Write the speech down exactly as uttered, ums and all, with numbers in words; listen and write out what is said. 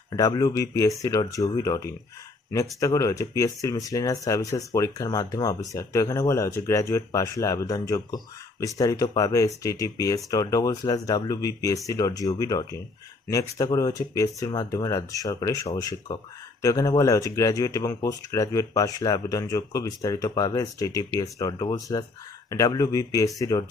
W BPSC dot gov dot in. Next দেখো রয়েছে পিএসসির miscellaneous services পরীক্ষার মাধ্যমে অফিসার। তো এখানে বলা হয়েছে গ্র্যাজুয়েট পাশ হলে আবেদনযোগ্য। বিস্তারিত পাবে S T T P S dot double slash W BPSC dot gov dot in. Next দেখো রয়েছে পিএসসির মাধ্যমে রাজ্য সরকারের সহশিক্ষক। তো এখানে বলা হয়েছে গ্র্যাজুয়েট এবং পোস্ট গ্র্যাজুয়েট পাশ হলে আবেদনযোগ্য। বিস্তারিত পাবে S T T P S dot double slash W BPSC dot.